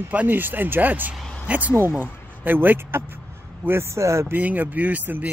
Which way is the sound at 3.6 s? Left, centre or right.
Right.